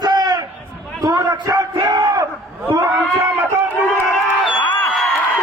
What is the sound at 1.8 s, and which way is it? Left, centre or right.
Battle cry, right.